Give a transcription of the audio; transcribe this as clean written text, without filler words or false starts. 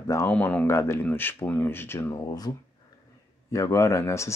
Dá uma alongada ali nos punhos de novo. E agora, nessa